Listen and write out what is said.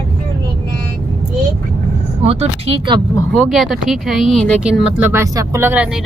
वो तो ठीक अब हो गया तो ठीक है ही, लेकिन मतलब ऐसे आपको लग रहा है नहीं।